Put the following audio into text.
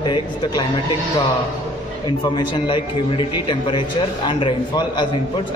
Takes the climatic information like humidity, temperature and rainfall as inputs.